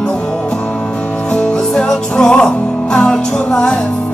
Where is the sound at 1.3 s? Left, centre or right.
Centre.